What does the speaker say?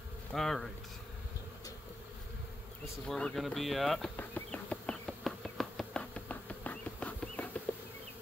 All right, this is where we're gonna be at.